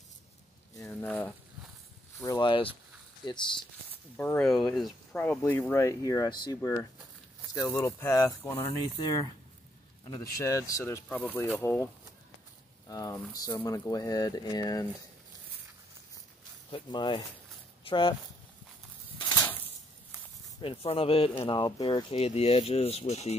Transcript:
And realize its burrow is probably right here. I see where it's got a little path going underneath there, under the shed, so there's probably a hole. So I'm going to go ahead and put my trap in front of it, and I'll barricade the edges with the